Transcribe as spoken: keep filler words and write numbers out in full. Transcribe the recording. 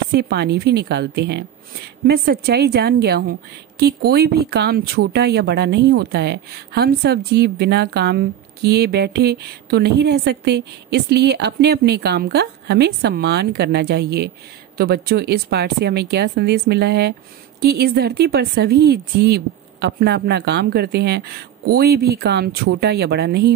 से पानी भी निकालते हैं। मैं सच्चाई जान गया हूँ कि कोई भी काम छोटा या बड़ा नहीं होता है। हम सब जीव बिना काम किए बैठे तो नहीं रह सकते, इसलिए अपने अपने काम का हमें सम्मान करना चाहिए। तो बच्चों, इस पाठ से हमें क्या संदेश मिला है कि इस धरती पर सभी जीव अपना अपना काम करते हैं, कोई भी काम छोटा या बड़ा नहीं।